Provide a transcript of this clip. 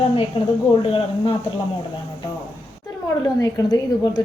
വന്നേക്കണത് gold colouring മാത്രമുള്ള മോഡലാണ് കേട്ടോ. ഒരു മോഡൽ വന്നേക്കണത് ഇതുപോലത്തെ.